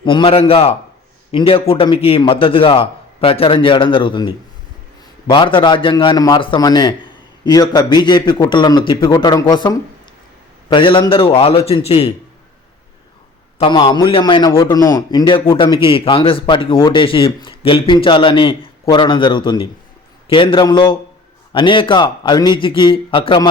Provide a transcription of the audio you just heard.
ముమ్మరంగా ఇండియా కూటమికి మద్దతుగా ప్రచారం చేయడం జరుగుతుంది. భారత రాజ్యాంగాన్ని మారుస్తామనే ఈ యొక్క బీజేపీ కుట్రలను తిప్పికొట్టడం కోసం ప్రజలందరూ ఆలోచించి తమ అమూల్యమైన ఓటును ఇండియా కూటమికి, కాంగ్రెస్ పార్టీకి ఓటేసి గెలిపించాలని కోరడం జరుగుతుంది. కేంద్రంలో అనేక అవినీతికి, అక్రమ.